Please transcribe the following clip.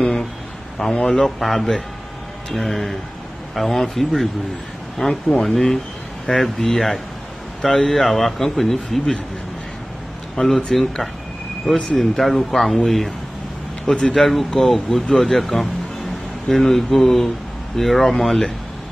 Àwọn ọlọ́pàá abẹ, àwọn fìbìrìbìrì, wọ́n ń pè wọ́n ní FBI, táyé àwa kan pè ní fìbìrìbìrì. Wọ́n ló ti ń kà, ó sì ń dárúkọ àwọn èèyàn. Ó ti dárúkọ ògbójú ọdẹ kan nínú igbó Ìrọ́mọlẹ̀.